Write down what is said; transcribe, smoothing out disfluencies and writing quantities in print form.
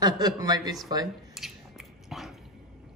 Might be spicy.